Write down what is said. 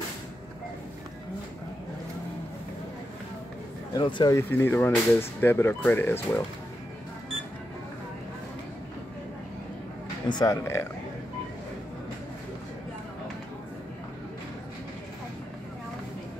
It'll tell you if you need to run it as debit or credit as well inside of the app.